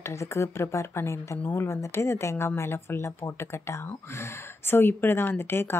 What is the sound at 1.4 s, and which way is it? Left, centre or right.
Speech, left.